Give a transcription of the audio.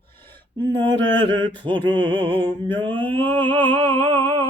노래를 부르며.